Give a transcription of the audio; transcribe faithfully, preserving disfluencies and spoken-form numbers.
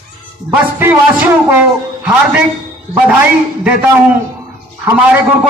बस्ती वासियों को हार्दिक बधाई देता हूं। हमारे गुरु।